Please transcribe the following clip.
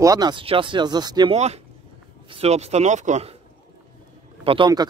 Ладно, сейчас я засниму всю обстановку. Потом, как